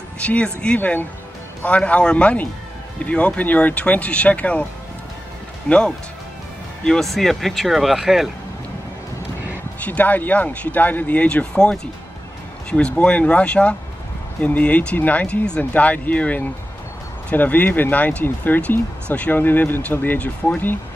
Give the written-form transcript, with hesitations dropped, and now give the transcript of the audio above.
She is even on our money. If you open your 20 shekel note, you will see a picture of Rachel. She died young. She died at the age of 40. She was born in Russia in the 1890s and died here in Tel Aviv in 1930. So she only lived until the age of 40.